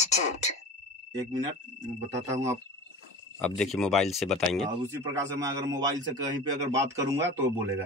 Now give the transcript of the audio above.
एक मिनट बताता हूँ आप। अब देखिए मोबाइल से बताएंगे। अब उसी प्रकार से मैं अगर मोबाइल से कहीं पे अगर बात करूंगा तो बोलेगा।